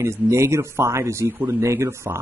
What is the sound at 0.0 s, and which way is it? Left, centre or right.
A man's voice, right.